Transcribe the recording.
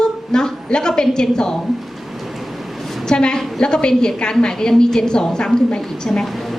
บเนาะแล้วก็เป็น gen 2ใช่ไหมแล้วก็เป็นเหตุการณ์ใหม่ก็ยังมี gen 2ซ้ำขึ้นมาอีกใช่ไหม